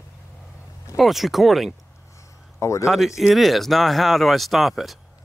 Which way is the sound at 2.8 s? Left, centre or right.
Centre.